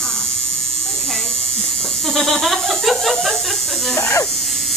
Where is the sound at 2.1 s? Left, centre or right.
Centre.